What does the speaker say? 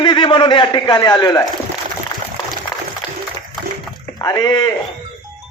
प्रतिनिधी म्हणून या ठिकाणी आलेलो आहे. आणि.